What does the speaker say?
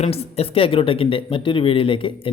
Friends, SK അഗ്രോടെക്കിന്റെ മറ്റൊരു വീഡിയോയിലേക്ക്.